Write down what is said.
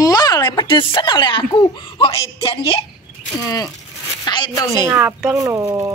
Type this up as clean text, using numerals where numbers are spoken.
Malah pedesen oleh aku. Kok edan ye? Tak hitung. Sing abang no.